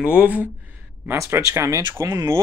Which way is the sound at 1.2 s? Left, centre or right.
Right.